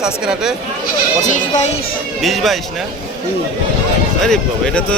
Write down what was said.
আজকের হাটে? 20-22। 20-22 না? আরে বাবা, এটা তো।